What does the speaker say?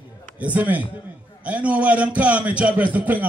You see me? I know why them call me Jahbless, the Queen.